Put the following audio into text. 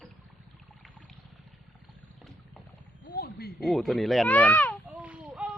อู้ ตัวนี้แล่นแล่น